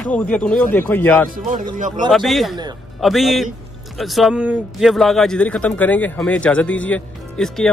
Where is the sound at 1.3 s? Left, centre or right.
Right.